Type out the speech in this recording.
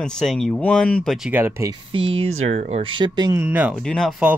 And saying you won, but you got to pay fees or shipping. No, do not fall